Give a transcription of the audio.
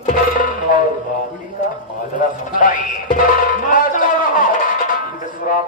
और बाकी का माजरा समझाइए। मैं चल रहा हूँ। विश्राम।